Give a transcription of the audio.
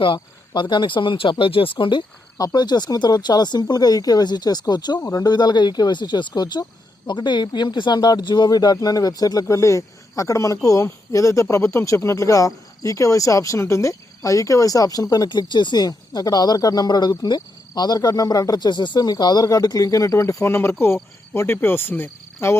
పథకానికి సంబంధించి అప్లై చేసుకోండి. అప్లై చేసుకున్న తర్వాత చాలా సింపుల్గా ఈకేవైసీ చేసుకోవచ్చు. రెండు విధాలుగా ఈకేవైసీ చేసుకోవచ్చు. ఒకటి pmkisan.gov.in అనే వెబ్సైట్లోకి వెళ్ళి అక్కడ మనకు ఏదైతే ప్రభుత్వం చెప్పినట్లుగా ఈకేవైసీ ఆప్షన్ ఉంటుంది. ఆ ఈకేవైసీ ఆప్షన్ పైన క్లిక్ చేసి అక్కడ ఆధార్ కార్డ్ నెంబర్ అడుగుతుంది. ఆధార్ card number enter చేసేస్తే మీకు ఆధార్ కార్డుకి లింక్ అయినటువంటి ఫోన్ నెంబర్కు ఓటీపీ వస్తుంది. ఆ